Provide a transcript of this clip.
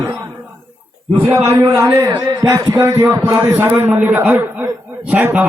दुसऱ्या बारीवर आले, त्याच ठिकाणी तेव्हा पराठे साहेबांनी म्हणले का, "अरे, साहेब थांबा."